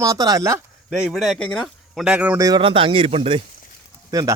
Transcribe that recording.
മാത്രമല്ല, ദേ ഇവിടെയൊക്കെ ഇങ്ങനെ ഉണ്ടാക്കണ ഇവിടെ തങ്ങിയിരിപ്പുണ്ട്. ഇതുണ്ടാ.